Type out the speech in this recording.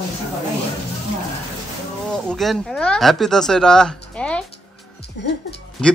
Ugyen, happy Dussehra.